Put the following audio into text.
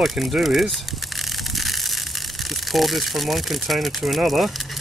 All I can do is just pour this from one container to another.